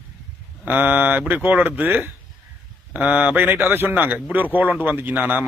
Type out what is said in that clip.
இப்படி கோல் எடுத்து அப்போ நைட்டு அதை சொன்னாங்க, இப்படி ஒரு கோல் ஒன்று வந்துச்சு. நானா.